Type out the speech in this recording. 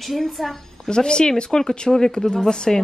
За всеми. Сколько человек идут в бассейн?